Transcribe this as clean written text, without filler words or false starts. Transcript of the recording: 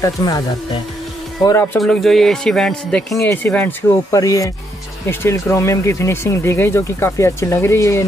Touch में आ जाता है। और आप सब लोग जो ये एसी वेंट्स देखेंगे, एसी वेंट्स के ऊपर ये स्टील क्रोमियम की फिनिशिंग दी गई जो कि काफ़ी अच्छी लग रही है।